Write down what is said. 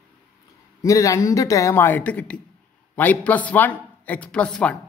ഇങ്ങനെ രണ്ട് ടേമായിട്ട് കിട്ടി. Y plus 1 x plus 1.